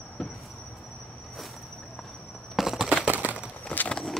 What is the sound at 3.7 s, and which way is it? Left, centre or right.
Vehicle, left.